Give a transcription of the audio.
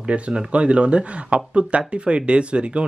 அப்டேட்ஸ்னு இருக்கும். இதில் வந்து up to 35 days வரைக்கும்.